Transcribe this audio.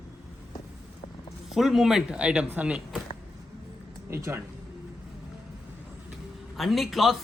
Full moment items అన్నీ. ఇది చూడండి, అన్ని క్లాత్స్.